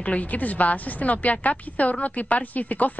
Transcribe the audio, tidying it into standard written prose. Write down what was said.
Εκλογική της βάση, στην οποία κάποιοι θεωρούν ότι υπάρχει ηθικό.